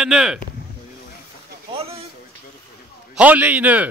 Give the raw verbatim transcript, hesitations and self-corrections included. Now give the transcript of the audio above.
Nu! Håll i nu!